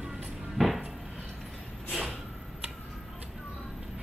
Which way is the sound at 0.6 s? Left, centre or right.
Centre.